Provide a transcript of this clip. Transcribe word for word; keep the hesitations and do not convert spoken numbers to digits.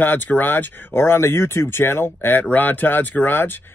Todd's Garage or on the YouTube channel at Rod Todd's Garage.